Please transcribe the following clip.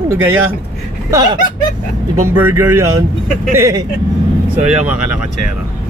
Ano gaya? Ibang burger yan. So yan mga kalakotsero.